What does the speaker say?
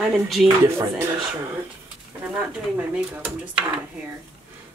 I'm in jeans and a shirt. And I'm not doing my makeup, I'm just doing my hair.